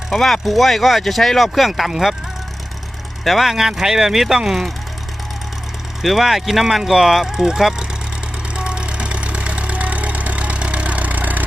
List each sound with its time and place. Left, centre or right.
0.1 s speech: centre
3.2 s speech: centre
6.0 s speech: centre
8.5 s vehicle: centre